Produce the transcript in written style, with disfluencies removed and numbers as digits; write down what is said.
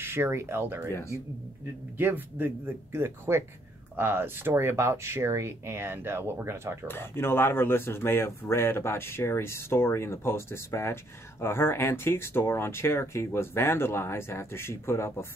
Sherry Elder. Yes. You give the quick story about Sherry and what we're going to talk to her about. You know, a lot of our listeners may have read about Sherry's story in the Post-Dispatch. Her antique store on Cherokee was vandalized after she put up a